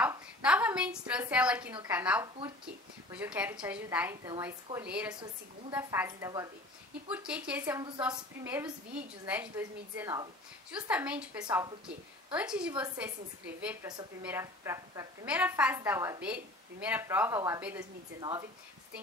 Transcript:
Novamente trouxe ela aqui no canal porque hoje eu quero te ajudar então a escolher a sua segunda fase da OAB. E por que que esse é um dos nossos primeiros vídeos, né, de 2019? Justamente, pessoal, porque antes de você se inscrever para sua primeira fase da OAB, primeira prova OAB 2019, você tem